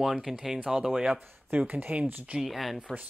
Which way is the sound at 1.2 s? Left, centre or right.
Right.